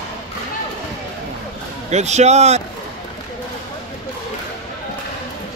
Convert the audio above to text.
Good shot.